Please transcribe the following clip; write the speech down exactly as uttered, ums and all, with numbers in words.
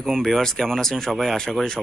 Viewers, কেমন আছেন সবাই? আশা করি।